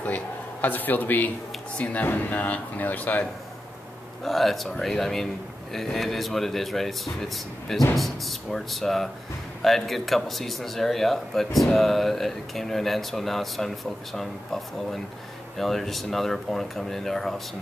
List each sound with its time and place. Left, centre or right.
0.0 s a sound: left
1.8 s speech: centre
4.2 s speech: centre